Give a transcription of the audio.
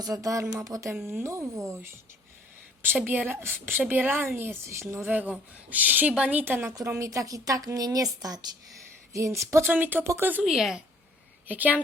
Za darmo, a potem nowość. W przebieralni jest coś nowego. Shibanita, na którą i tak mnie nie stać. Więc po co mi to pokazuje? Jak ja mam